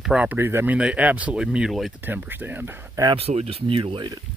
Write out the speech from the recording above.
Property, I mean, they absolutely mutilate the timber stand. Absolutely just mutilate it.